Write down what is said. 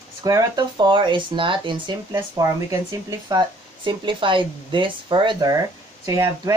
Square root of 4 is not in simplest form. We can simplify this further. So you have